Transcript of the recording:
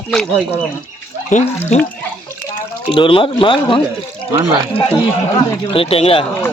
ভয় করো না। হুম হুম দৌড় মার মার মার। খালি ট্যাংরা।